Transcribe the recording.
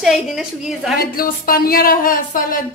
مشاهدينا شوية زعما. هاد الوسطانيه راه salade.